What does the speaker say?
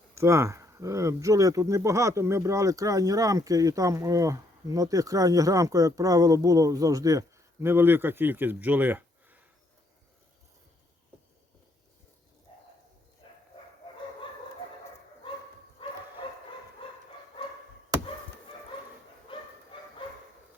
Так, бджоли тут небагато, ми брали крайні рамки, і там на тих крайніх рамках, як правило, було завжди невелика кількість бджоли.